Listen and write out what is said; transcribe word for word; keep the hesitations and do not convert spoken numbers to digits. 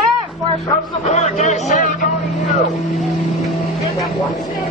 Come support Gay Sarah.